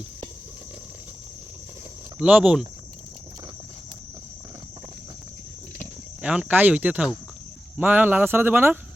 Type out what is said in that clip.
লবণ। এখন কাই হইতে থাকুক। মা, এখন লাড়া ছাড়া দেবা না?